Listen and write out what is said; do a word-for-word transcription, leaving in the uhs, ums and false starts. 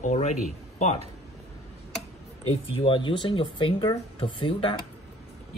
Already, but if you are using your finger to feel that,